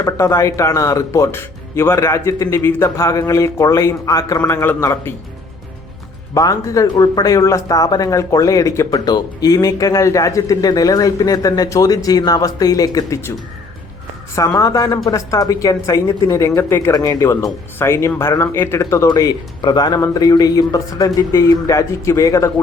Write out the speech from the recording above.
രക്ഷപ്പെട്ടതായിട്ടാണ് report. ഇവർ രാജ്യത്തിന്റെ വിവിധ ഭാഗങ്ങളിൽ കൊള്ളയും ആക്രമണങ്ങളും നടത്തി. ബാങ്കുകൾ ഉൾപ്പെടെയുള്ള സ്ഥാപനങ്ങൾ കൊള്ളയടിക്കപ്പെട്ടു. ഈ നീക്കങ്ങൾ രാജ്യത്തിന്റെ നിലനിൽപ്പിനെ തന്നെ ചോദ്യം ചെയ്യുന്ന അവസ്ഥയിലേക്കെത്തിച്ചു. സമാധാനം പുനഃസ്ഥാപിക്കാൻ സൈന്യത്തിന് രംഗത്തേക്കിറങ്ങേണ്ടി വന്നു. സൈന്യം ഭരണം ഏറ്റെടുത്തതോടെ പ്രധാനമന്ത്രിയുടെയും പ്രസിഡന്റിന്റെയും രാജിക്ക് വേഗത കൂടി.